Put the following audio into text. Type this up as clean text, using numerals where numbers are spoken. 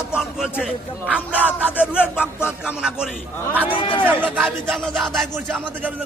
করেছে। আমরা তাদের রুহের মাগফিরাত কামনা করি। তাদের উদ্দেশ্যে আমরা গায়েবী জানাজা আদায় করছি। আমাদের।